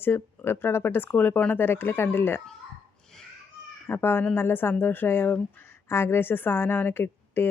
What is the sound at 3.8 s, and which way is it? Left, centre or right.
Speech, left.